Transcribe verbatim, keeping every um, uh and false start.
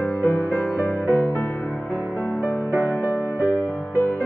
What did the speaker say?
(no speech)